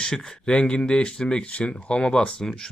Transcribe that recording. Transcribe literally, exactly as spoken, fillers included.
Işık rengini değiştirmek için Home'a bastım.